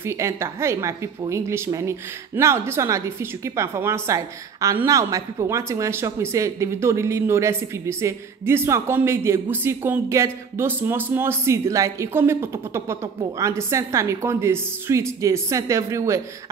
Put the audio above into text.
Fit enter. Hey, my people, English many. Now this one na the fish, you keep am for one side. And now, my people, one thing wey shock me say Davido really know recipe be say this one come make the egusi come get those small small seed, like e come make potopoto potopo, and the same time e come dey sweet, dey scent everywhere.